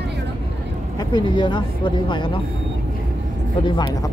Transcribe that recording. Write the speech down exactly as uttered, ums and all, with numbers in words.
Happy New Year นะสวัสดีใหม่กันเนาะ สวัสดีใหม่นะครับ